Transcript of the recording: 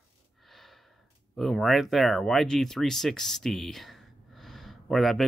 Boom, right there. YG360. Or that big